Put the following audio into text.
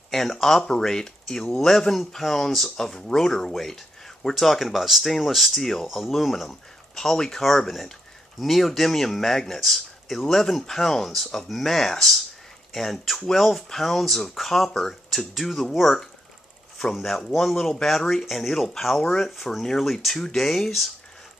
And operate 11 pounds of rotor weight. We're talking about stainless steel, aluminum, polycarbonate, neodymium magnets, 11 pounds of mass, and 12 pounds of copper to do the work from that one little battery, and it'll power it for nearly 2 days?